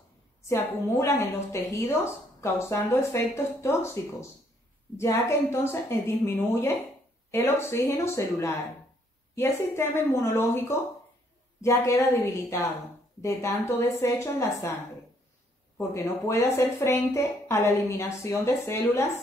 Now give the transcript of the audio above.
Se acumulan en los tejidos causando efectos tóxicos, ya que entonces disminuye el oxígeno celular y el sistema inmunológico ya queda debilitado de tanto desecho en la sangre, porque no puede hacer frente a la eliminación de células.